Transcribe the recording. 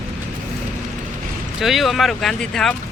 જોયું અમારું ગાંધીધામ.